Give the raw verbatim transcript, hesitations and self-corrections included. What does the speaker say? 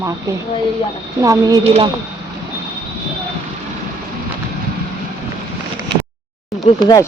মাকে নামিয়ে দিলাম।